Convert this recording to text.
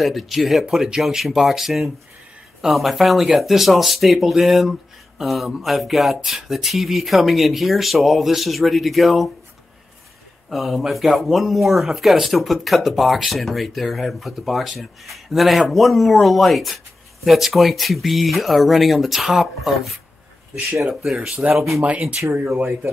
I had to put a junction box in. I finally got this all stapled in. I've got the TV coming in here, so all this is ready to go. I've got one more. I've got to still cut the box in right there. I haven't put the box in. And then I have one more light that's going to be running on the top of the shed up there. So that'll be my interior light that